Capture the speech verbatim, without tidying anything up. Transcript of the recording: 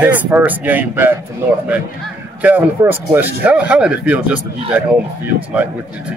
His first game back from North Mac. Calvin, first question, how, how did it feel just to be back on the field tonight with your team?